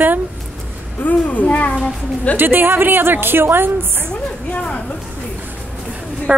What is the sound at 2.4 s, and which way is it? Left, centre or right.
A woman's voice, right.